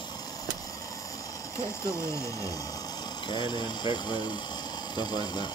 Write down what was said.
Can't go in. Cannon, Brickman, stuff like that.